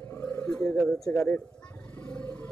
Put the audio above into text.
দ্বিতীয় কাজ হচ্ছে গাড়ির।